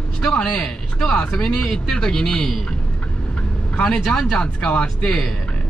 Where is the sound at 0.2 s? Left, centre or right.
Left.